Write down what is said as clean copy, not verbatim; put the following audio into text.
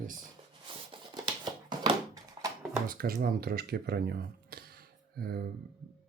Ось. Розкажу вам трошки про нього.